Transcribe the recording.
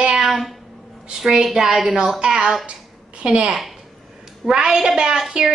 Down, straight diagonal out, connect. Right about here.